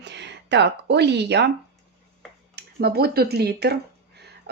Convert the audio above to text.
Так, олія, мабуть, тут літр.